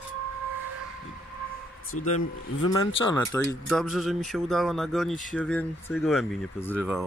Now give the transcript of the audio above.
Cudem wymęczone. To i dobrze, że mi się udało nagonić, się więcej gołębi nie pozrywało.